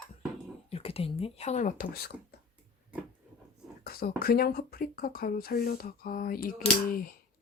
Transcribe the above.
이렇게 돼 있네. 향을 맡아볼 수가 없다. 그래서 그냥 파프리카 가루 살려다가 이게.